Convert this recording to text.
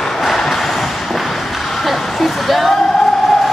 Shoots it down.